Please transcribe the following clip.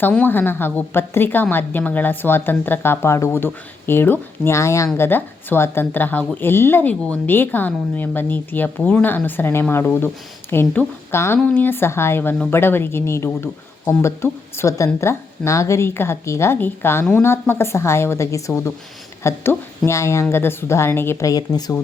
ಸಂವಹನ ಹಾಗೂ ಪತ್ರಿಕಾ ಮಾಧ್ಯಮಗಳ ಸ್ವಾತಂತ್ರ್ಯ ಕಾಪಾಡುವುದು. 7, ನ್ಯಾಯಾಂಗದ ಸ್ವಾತಂತ್ರ್ಯ ಹಾಗೂ ಎಲ್ಲರಿಗೂ ಒಂದೇ ಕಾನೂನು ಎಂಬ ನೀತಿಯ ಪೂರ್ಣ ಅನುಸರಣೆ ಮಾಡುವುದು. 8, ಕಾನೂನಿನ ಸಹಾಯವನ್ನು ಬಡವರಿಗೆ ನೀಡುವುದು. 9, ಸ್ವತಂತ್ರ ನಾಗರಿಕ ಹಕ್ಕಿಗಾಗಿ ಕಾನೂನಾತ್ಮಕ ಸಹಾಯ ಒದಗಿಸುವುದು. 10, ನ್ಯಾಯಾಂಗದ ಸುಧಾರಣೆಗೆ ಪ್ರಯತ್ನಿಸುವುದು.